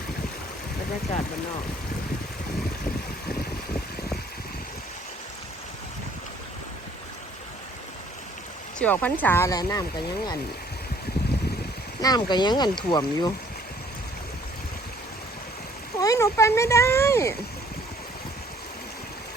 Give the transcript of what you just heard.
บรรยากาศบ้านนอก สิออกพรรษาแล้วน้ำก็ยังอันท่วมอยู่ โอ้ยหนูไปไม่ได้